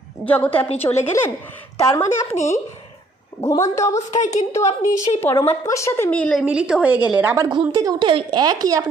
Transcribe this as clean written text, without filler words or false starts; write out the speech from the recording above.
জগতে আপনি চলে গেলেন। তার মানে আপনি ঘুমন্ত অবস্থায় কিন্তু আপনি সেই পরমাত্মার সাথে মিলিত হয়ে গেলেন। আবার ঘুম থেকে উঠে ওই একই।